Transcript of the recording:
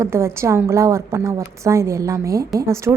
வச்சு அவங்களா ஒர்க் பண்ண ஒர்க்ஸ் தான் இது எல்லாமே.